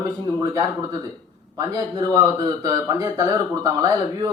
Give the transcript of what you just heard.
Permission உங்களுக்கு யார் கொடுத்தது? பஞ்சாயத்து நிர்வாகத்து பஞ்சாயத்து தலைவர் கொடுத்தாங்களா, இல்லை விஓ?